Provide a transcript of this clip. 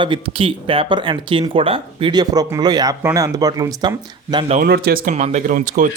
With key, paper and కీని కూడా PDF రూపంలో యాప్లోనే అందుబాటులో ఉంచుతాం. దాన్ని డౌన్లోడ్ చేసుకుని మన దగ్గర ఉంచుకోవచ్చు.